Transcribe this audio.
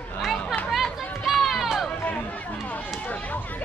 All right, Reds, let's go!